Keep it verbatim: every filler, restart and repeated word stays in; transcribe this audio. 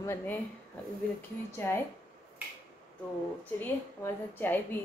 मैंने अभी भी रखी हुई चाय, तो चलिए हमारे साथ चाय पी।